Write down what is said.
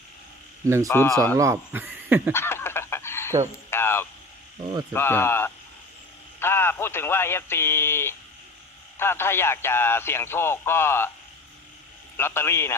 10สองรอบ ครับ ครับ โอ้สุดยอด ถ้าพูดถึงว่า FC ถ้าอยากจะเสี่ยงโชคก็ลอตเตอรี่นะ